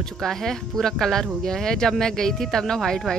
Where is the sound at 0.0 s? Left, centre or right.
Centre.